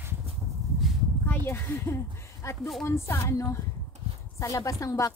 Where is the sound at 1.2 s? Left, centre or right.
Left.